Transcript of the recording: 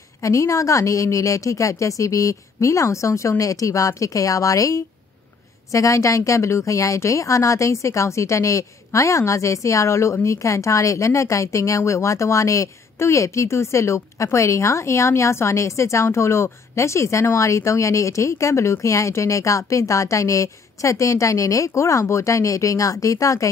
အနီးနားကနေအိမ်တွေလည်းထိခိုက်ပျက်စီးပြီး မီးလောင်ဆုံးရှုံးတဲ့အထိပါဖြစ်ခဲ့ရပါတယ်။ စကိုင်းတိုင်းကန့်ဘလူခရိုင်အတွင်း အာနာသိန်းစစ်ကောင်စီတပ်နဲ့ 950ဆရာတော်လို့အမည်ခံထားတဲ့လက်နက်ကိုင်သင်္ကန်းဝတ်ဝါတဝနဲ့သူ့ရဲ့ပြည်သူစစ်လိုအဖွဲ့တွေဟာ အင်အားများစွာနဲ့စစ်ကြောင်းထိုးလို့ လက်ရှိဇန်နဝါရီ3ရက်နေ့အထိ ကန့်ဘလူခရိုင်အတွင်းကပင့်တာတိုက်နယ် ချက်တင်းတိုက်နယ်နဲ့ကိုတောင်ဘိုတိုက်နယ်အတွင်းကဒေသခံ